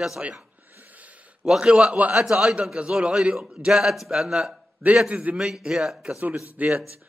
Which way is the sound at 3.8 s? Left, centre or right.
Centre.